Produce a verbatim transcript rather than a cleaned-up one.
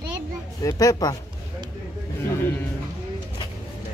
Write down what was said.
Pepa. De Pepa. Mm.